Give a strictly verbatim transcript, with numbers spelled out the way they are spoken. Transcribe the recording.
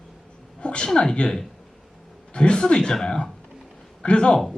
혹시나 이게 될 수도 있잖아요. 그래서.